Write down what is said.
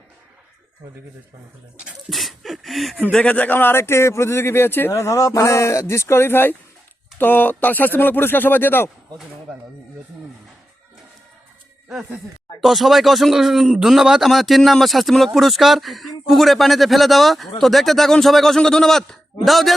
দেখা যাক, আমরা আরেকটি প্রতিযোগী পেয়েছি, মানে ডিসকোয়ালিফাই। তো তার শাস্তিমূলক পুরস্কার সবাই দিয়ে দাও। তো সবাইকে অসংখ্য ধন্যবাদ। আমার 3 নাম্বার শাস্তিমূলক পুরস্কার পুকুরে পানিতে ফেলে দেওয়া। তো দেখতে থাকুন, সবাইকে অসংখ্য ধন্যবাদ। দাও, দিয়ে।